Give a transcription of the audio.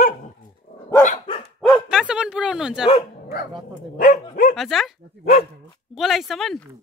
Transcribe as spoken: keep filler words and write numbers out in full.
कहाँसम्म पुऱ्याउनुहुन्छ? हजुर, गोलाइसम्म।